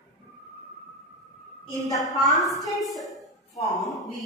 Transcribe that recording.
In the past tense form, we